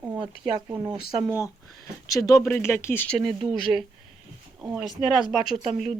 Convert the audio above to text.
От, як воно само, чи добре для кіз, чи не дуже. Ось, не раз бачу, там люди.